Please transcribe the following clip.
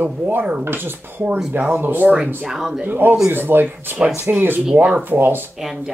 The water was just pouring down those things. Down all these like spontaneous waterfalls. And